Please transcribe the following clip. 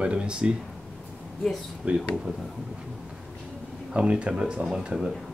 Vitamin C? Yes. Wait, you hold first. Hold the phone. How many tablets on one tablet?